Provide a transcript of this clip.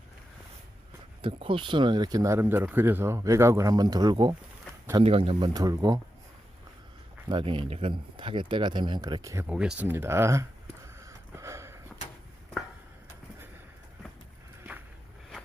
코스는 이렇게 나름대로 그려서 외곽을 한번 돌고 잔디광장 한번 돌고 나중에 이제 그건 타겟 때가 되면 그렇게 해보겠습니다.